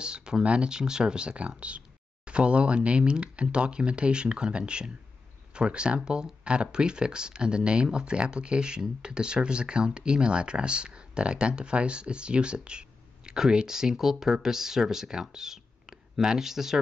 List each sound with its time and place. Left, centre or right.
0.0 s speech: centre